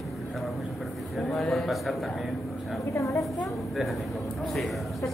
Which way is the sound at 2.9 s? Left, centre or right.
Left.